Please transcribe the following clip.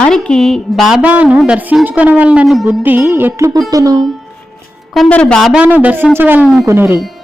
వారికి బాబాను దర్శించుకొనవలనని బుద్ధి ఎట్లు పుట్టును? కొందరు బాబాను దర్శించవలనుకునిరి.